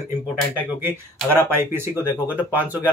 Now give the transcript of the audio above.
Important है, क्योंकि अगर आप आईपीसी को देखोगे तो 511।